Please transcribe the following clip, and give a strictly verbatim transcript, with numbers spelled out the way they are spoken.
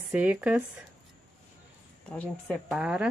Secas, a gente separa.